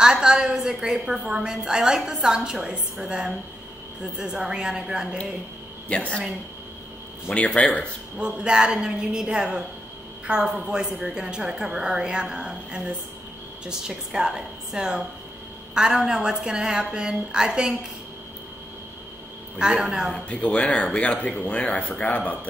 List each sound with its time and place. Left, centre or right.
0.0 s a woman's voice: centre
5.9 s speech: centre
7.2 s speech: left
8.2 s a woman's voice: centre
19.6 s a woman's voice: centre
20.2 s speech: centre